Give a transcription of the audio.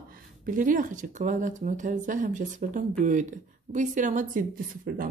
Bilirik axı ki, kvadrat mötərizə həmişə sıfırdan böyükdür. Bu istəyir amma ciddi sıfırdan.